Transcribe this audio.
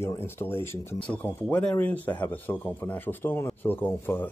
Your installation to silicone for wet areas. I have a silicone for natural stone, a silicone for